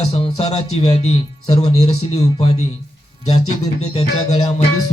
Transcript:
संसाराची व्याधी सर्व निरसिली उपाधी, ज्याचे बिरडे त्याच्या गळ्यामध्ये.